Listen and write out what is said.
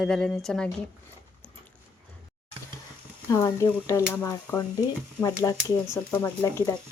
ಇದ್ದಾರೆ ಚೆನ್ನಾಗಿ. ನಾವು ಹಂಗೆ ಊಟ ಎಲ್ಲ ಮಾಡ್ಕೊಂಡು ಮಡ್ಲಕ್ಕಿ ಒಂದು ಸ್ವಲ್ಪ ಮಡ್ಲಕ್ಕಿದು ಅಕ್ಕಿ.